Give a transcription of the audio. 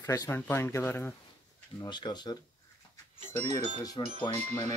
Refreshment point के बारे में। नमस्कार सर। सर ये रिफ्रेशमेंट पॉइंट मैंने